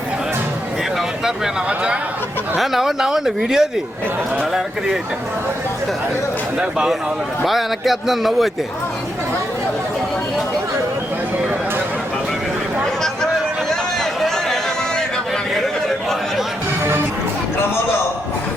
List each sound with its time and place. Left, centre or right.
2.6 s speech: centre
6.6 s speech: centre
7.4 s speech: centre
13.7 s a sound: centre
15.5 s chatter: centre